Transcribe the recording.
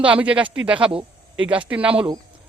আমি যে গাছটি দেখাবো এই গাছটির নাম হলো